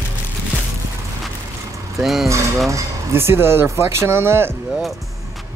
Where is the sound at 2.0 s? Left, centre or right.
Centre.